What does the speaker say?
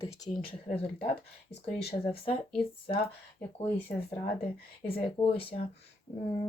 Тих чи інших результат, і, скоріше за все, із-за якоїсь зради, із-за якогось.